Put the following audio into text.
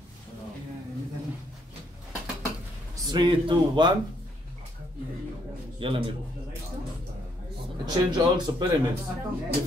3 2 1، يلا ميرو. Change also pyramids.